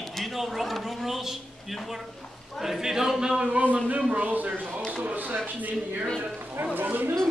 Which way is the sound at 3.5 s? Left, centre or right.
Right.